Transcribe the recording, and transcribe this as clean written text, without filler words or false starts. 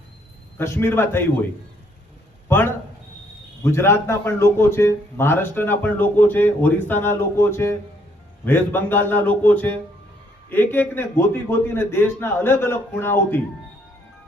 કાશ્મીરમાં થઈ હોય, પણ ગુજરાતના પણ લોકો છે, મહારાષ્ટ્રના પણ લોકો છે, ઓરિસ્સાના લોકો છે, વેસ્ટ બંગાળના લોકો છે. એક એકને ગોતી ગોતીને દેશના અલગ અલગ ખૂણાઓથી.